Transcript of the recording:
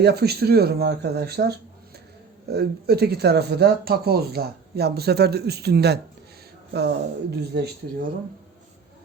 Yapıştırıyorum arkadaşlar. Öteki tarafı da takozla. Yani bu sefer de üstünden düzleştiriyorum.